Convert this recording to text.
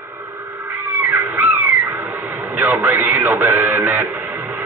Jawbreaker, you know better than that.